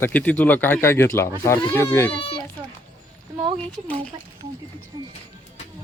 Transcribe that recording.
आता किती तुला काय काय घेतलं आता सारखं तेच घ्यायचं. असं वाटतं. मऊ घ्यायची, मऊ पाय, मऊ किती छान.